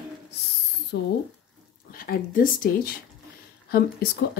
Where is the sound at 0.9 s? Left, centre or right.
Left.